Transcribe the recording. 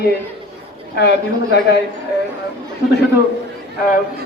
বিভিন্ন জায়গায় শুধু শুধু।